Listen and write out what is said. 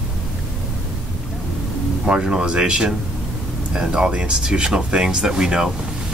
Marginalization and all the institutional things that we know.